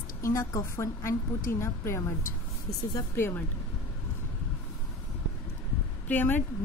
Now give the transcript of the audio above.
In a coffin and put in a pyramid. This is a pyramid. Pyramid.